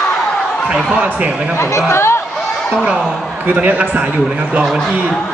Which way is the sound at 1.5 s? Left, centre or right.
Left.